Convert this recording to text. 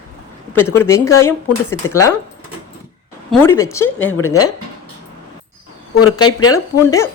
இப்போ இது கூட வெங்காயம் பூண்டு சேர்த்துக்கலாம். மூடி வச்சு வேக விடுங்க. ஒரு கைப்பிடியால் பூண்டு,